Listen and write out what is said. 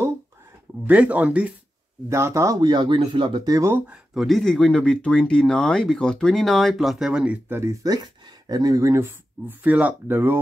Based on this data, we are going to fill up the table. So this is going to be 29, because 29 plus 7 is 36. And then we're going to fill up the row.